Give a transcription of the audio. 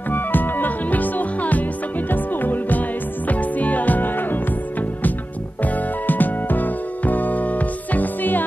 Machen mich so heiß, ob ihr das wohl weiß. Sexy Eyes. Sexy.